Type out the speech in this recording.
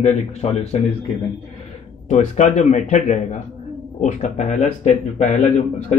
Solution is given. तो इसका जो मेथड रहेगा उसका पहला स्टेप, पहला जो उसका।